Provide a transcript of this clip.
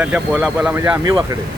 त्यांच्या बोला बोला म्हणजे आम्ही वाकडे.